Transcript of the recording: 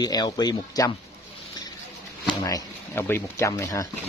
LP 100. Con này LP 100 này ha.